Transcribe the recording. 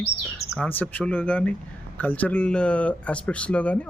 కాన్సెప్చువల్గా కానీ, కల్చరల్ ఆస్పెక్ట్స్లో కానీ.